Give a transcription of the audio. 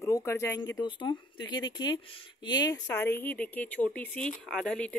Grow कर जाएंगे दोस्तों। तो ये देखिए, ये सारे ही देखिए छोटी सी आधा लीटर।